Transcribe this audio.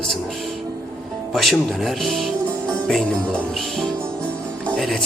ısınır. Başım döner, beynim bulanır. El.